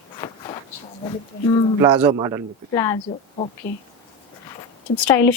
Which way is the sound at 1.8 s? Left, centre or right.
Centre.